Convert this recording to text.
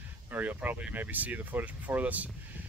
Or you'll probably maybe see the footage before this.